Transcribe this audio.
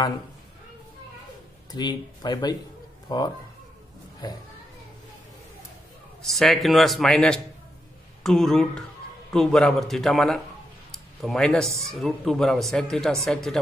3 pi by 4 है। Sec inverse minus 2 root 2 बराबर theta माना, तो माइनस रूट 2 बराबर sec theta, sec theta.